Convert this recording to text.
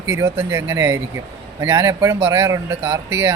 25 എങ്ങനെയായിരിക്കും? അപ്പം ഞാൻ എപ്പോഴും പറയാറുണ്ട്, കാർത്തിക.